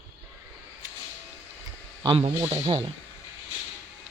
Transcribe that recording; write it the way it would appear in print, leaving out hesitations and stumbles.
आंबा मोठा आहे खायला.